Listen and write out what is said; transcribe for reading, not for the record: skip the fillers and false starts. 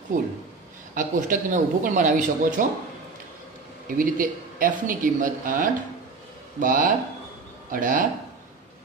કુલ. આ કોષ્ટક તમે ઊભું પણ બનાવી શકો છો. એવી રીતે એફની કિંમત 8, 12, 18.